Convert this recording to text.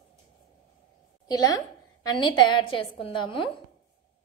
ఇలా అన్నీ తయారు చేసుకుందాము.